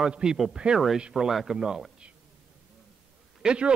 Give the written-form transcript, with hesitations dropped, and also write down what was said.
God's people perish for lack of knowledge. Israel